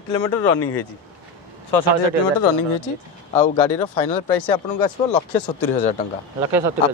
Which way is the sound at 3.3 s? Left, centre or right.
Centre.